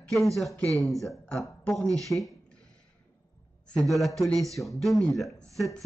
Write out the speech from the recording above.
15h15 à Pornichet. C'est de l'attelé sur 2700